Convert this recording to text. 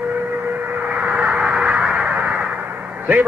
Sabre.